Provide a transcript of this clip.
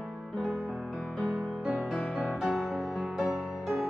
(no speech)